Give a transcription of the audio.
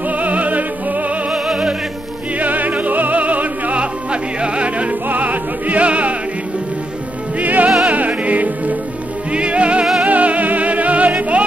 Del cuore, vieni donna, vieni al bacio, vieni, vieni, vieni al bacio.